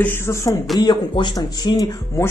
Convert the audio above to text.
Justiça Sombria com Constantine,